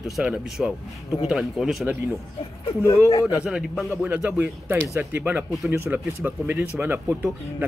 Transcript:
Tosala na biso awa, tokutana mikolo nyonso na bino kuna. Oyo naza na libanga boye, naza boye, ta eza te. Bana Poto nyonso napesi, bacomédien nyonso bana Poto.